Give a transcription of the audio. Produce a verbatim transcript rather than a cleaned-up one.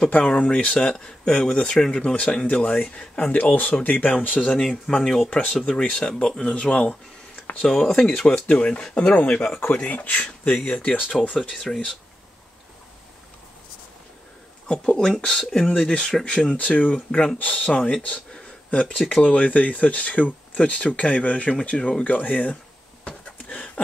For power on reset uh, with a three hundred millisecond delay, and it also debounces any manual press of the reset button as well. So I think it's worth doing, and they're only about a quid each, the uh, D S twelve thirty-threes. I'll put links in the description to Grant's site, uh, particularly the thirty-two, thirty-two K version, which is what we've got here.